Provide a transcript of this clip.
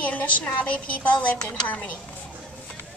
The Anishinaabe people lived in harmony.